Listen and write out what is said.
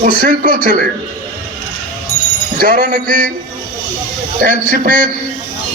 উশৃঙ্খল ছেলে, যারা নাকি এনসিপির।